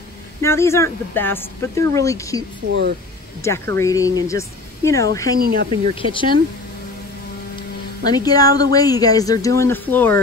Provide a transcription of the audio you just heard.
Now these aren't the best, but they're really cute for decorating and just, you know, hanging up in your kitchen. Let me get out of the way, you guys. They're doing the floor.